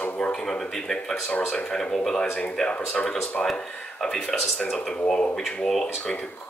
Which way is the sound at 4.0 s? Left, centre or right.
Centre.